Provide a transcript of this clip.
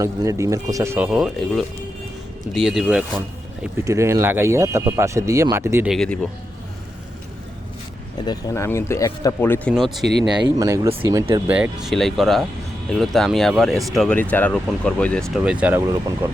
অনেকদিনের ডিমের খোসা সহ এগুলো দিয়ে দিব এখন এই পিটুলিয়ান লাগাইয়া, তারপর পাশে দিয়ে মাটি দিয়ে ঢেকে দিব। এই দেখেন আমি কিন্তু একটা পলিথিনও ছিঁড়ি নাই, মানে এগুলো সিমেন্টের ব্যাগ সেলাই করা। এগুলোতে আমি আবার স্ট্রবেরি চারা রোপণ করবো। এই যে স্ট্রবেরি চারাগুলো রোপণ করব।